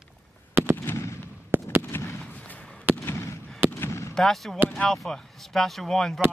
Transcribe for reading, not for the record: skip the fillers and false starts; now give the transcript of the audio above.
Bastard 1 Alpha, it's Bastard 1 Bravo.